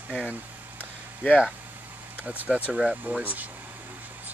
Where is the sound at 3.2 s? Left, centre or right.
Right.